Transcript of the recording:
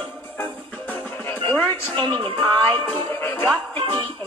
Words ending in I-E. Drop the E and